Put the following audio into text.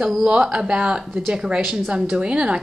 A lot about the decorations I'm doing, and I